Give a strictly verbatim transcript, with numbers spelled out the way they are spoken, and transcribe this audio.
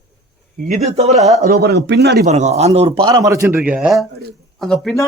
இது தவிர அதோ பாருங்க, பின்னாடி பாருங்க, அந்த ஒரு பாறை மறைச்சுட்டு இருக்கு அங்க பின்னாடி.